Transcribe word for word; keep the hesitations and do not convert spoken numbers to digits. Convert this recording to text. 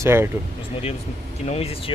Certo. Os modelos que não existiam.